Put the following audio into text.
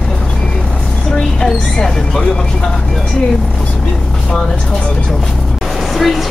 307 to Barnet Hospital. 3.